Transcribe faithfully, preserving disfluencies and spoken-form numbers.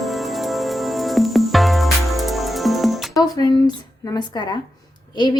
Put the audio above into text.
Hello friends, ನಮಸ್ಕಾರ. A. V.